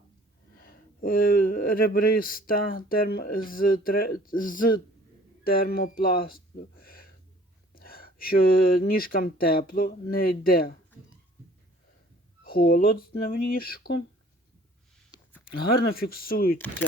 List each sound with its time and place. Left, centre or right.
0.5 s speech: left
6.7 s a sound: left
7.7 s speech: left
12.5 s speech: left
15.6 s speech: left